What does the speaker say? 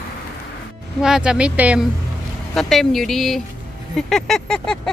ว่าจะไม่เต็ม ก็เต็มอยู่ดี